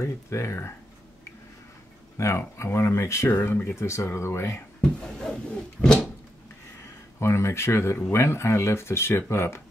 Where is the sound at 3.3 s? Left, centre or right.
Left.